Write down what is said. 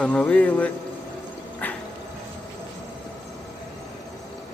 Встановили.